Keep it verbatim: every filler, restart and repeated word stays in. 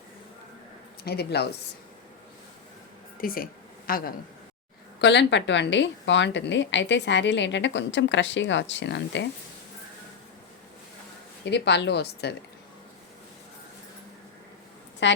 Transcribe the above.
ఇది బ్లౌజ్. తీసే ఆగా. కొలన్ పట్టు అండి, బాగుంటుంది. అయితే శారీలో ఏంటంటే కొంచెం క్రషీగా వచ్చింది అంతే. ఇది పళ్ళు వస్తుంది. శారీ.